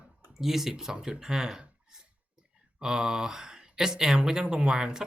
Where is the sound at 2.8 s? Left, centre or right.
Centre.